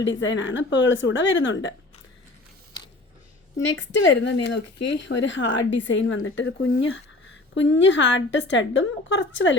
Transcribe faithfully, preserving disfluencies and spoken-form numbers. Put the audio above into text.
ഡിസൈനാണ്, പേൾസ് കൂടെ വരുന്നുണ്ട്. നെക്സ്റ്റ് വരുന്നത് നീ നോക്കിക്കേ, ഒരു ഹാർട്ട് ഡിസൈൻ വന്നിട്ട് ഒരു കുഞ്ഞ് കുഞ്ഞ് ഹാർട്ട് സ്റ്റഡും കുറച്ച് വലി.